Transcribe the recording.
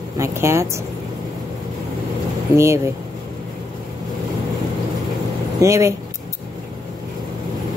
My cat, Nieve. Nieve.